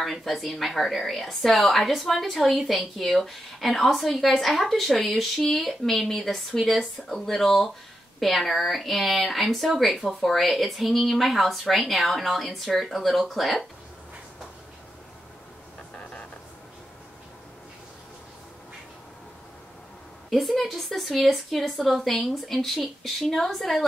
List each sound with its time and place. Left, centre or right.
0.0 s speech: centre
15.9 s a sound: left
20.2 s speech: centre